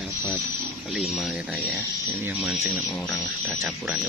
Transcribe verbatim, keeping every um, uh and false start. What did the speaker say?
Dapat lima kita ya. Ini yang mancing enam orang sudah campuran.